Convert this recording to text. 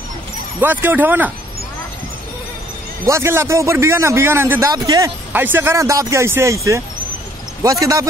गछ के उठाओ ना, गछ के लातवा ऊपर बिगा ना, बिगा ना, दाब के ऐसे करा, दाब के ऐसे ऐसे गछ के दाब।